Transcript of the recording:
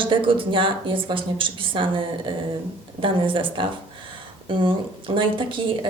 Każdego dnia jest właśnie przypisany dany zestaw. No i taki